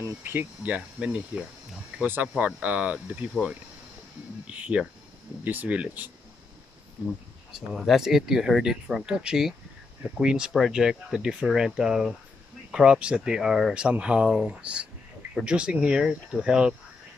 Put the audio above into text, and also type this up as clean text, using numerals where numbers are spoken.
Pig, yeah, many here. Who support the people here, this village. So that's it. You heard it from Tochi, the Queen's Project, the different crops that they are somehow producing here to help.